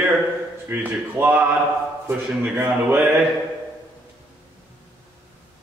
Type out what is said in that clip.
Squeeze your quad, pushing the ground away.